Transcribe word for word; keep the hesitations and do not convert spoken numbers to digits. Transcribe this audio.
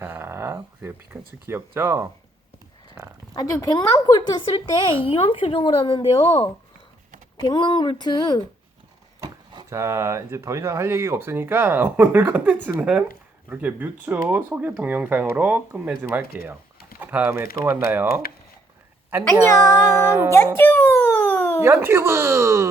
자, 보세요. 피카츄 귀엽죠? 자, 아주 백만 볼트 쓸 때 이런 표정을 하는데요. 백만 볼트. 자, 이제 더 이상 할 얘기가 없으니까 오늘 컨텐츠는 이렇게 뮤츠 소개 동영상으로 끝맺음 할게요. 다음에 또 만나요. 안녕. 안녕. 연튜브. 연튜브!